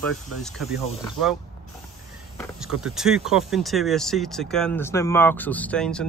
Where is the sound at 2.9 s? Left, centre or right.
Centre.